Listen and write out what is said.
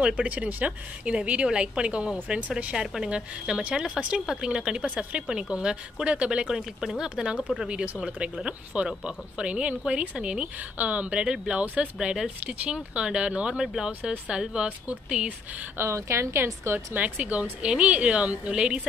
உங்களுக்கு பிடிச்சிருந்துச்சுன்னா இந்த வீடியோ லைக் பண்ணிக்கோங்க, உங்கள் ஃப்ரெண்ட்ஸோட ஷேர் பண்ணுங்கள். நம்ம சேனலை ஃபஸ்ட் டைம் பார்க்குறீங்கன்னா கண்டிப்பாக சப்ஸ்கிரைப் பண்ணிக்கோங்க. கூட இருக்க பெல் ஐக்கானை கிளிக் பண்ணுங்கள். அப்போ தான் நாங்கள் போடுற வீடியோஸ் உங்களுக்கு ரெகுலராக ஃபாலோ ஆகும். For any enquiries and any bridal blouses, bridal stitching and normal blouses, salwars, kurtis, can can skirts, maxi gowns, any ladies.